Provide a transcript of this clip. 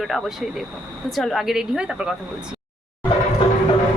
অবশ্যই দেখো। তো চলো আগে রেডি হয়ে তারপর কথা বলছি।